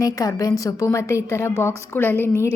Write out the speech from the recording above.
ಕರ್ಬೇವಿನ ಸೊಪ್ಪು ಮತ್ತು ಈ ಥರ ಬಾಕ್ಸ್ಗಳಲ್ಲಿ ನೀರು.